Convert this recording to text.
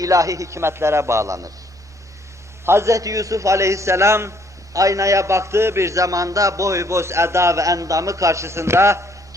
İlahi hikmetlere bağlanır. Hz. Yusuf aleyhisselam aynaya baktığı bir zamanda boy boz eda ve endamı karşısında.